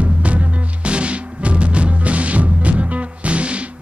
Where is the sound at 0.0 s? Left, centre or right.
Right.